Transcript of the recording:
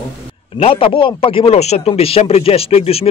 Natabo ang paghimulos sa Disyembre 10 tuig.